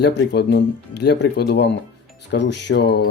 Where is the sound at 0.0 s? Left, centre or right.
Left.